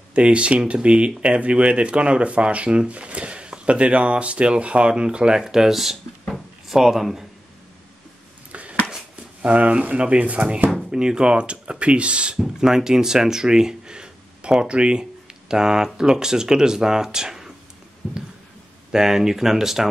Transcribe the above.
They seem to be everywhere. They've gone out of fashion, but there are still hardened collectors for them. I'm not being funny. When you got a piece of 19th century pottery that looks as good as that, then you can understand.